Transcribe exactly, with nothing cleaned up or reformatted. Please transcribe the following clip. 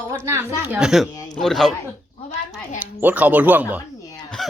อดน้ำเขียว งดเขา เพราะว่ามันแข็ง อดเขาบ่ท่วงบ่ มันแหน่